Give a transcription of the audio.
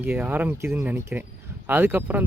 இங்கே ஆரம்பிக்குதுன்னு நினைக்கிறேன். அதுக்கப்புறம்.